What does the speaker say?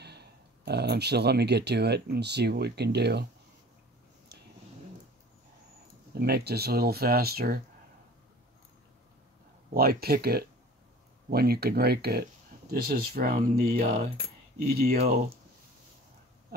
So let me get to it and see what we can do. To make this a little faster, why pick it when you can rake it? This is from the EDO.